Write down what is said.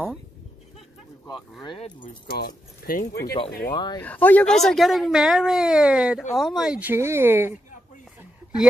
We've got red, we've got pink, we've got white. Oh, you guys are getting married! Oh my G.